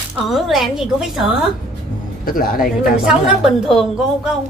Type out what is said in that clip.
Ừ, làm gì cũng phải sợ. Tức là ở đây người ta mình sống nó bình thường, cô không.